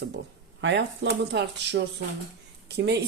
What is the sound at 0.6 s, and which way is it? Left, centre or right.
Speech, right.